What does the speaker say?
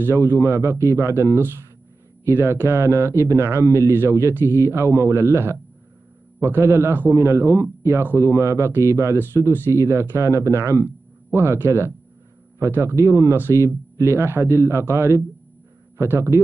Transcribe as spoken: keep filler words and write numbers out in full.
الزوج ما بقي بعد النصف إذا كان ابن عم لزوجته أو مولى لها، وكذا الأخ من الأم يأخذ ما بقي بعد السدس إذا كان ابن عم، وهكذا. فتقدير النصيب لأحد الأقارب فتقدير.